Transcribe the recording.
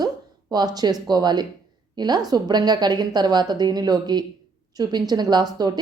Wash చేసుకోవాలి. ఇలా శుభ్రంగా కడిగిన తర్వాత దీనిలోకి చూపించిన గ్లాస్ తోటి.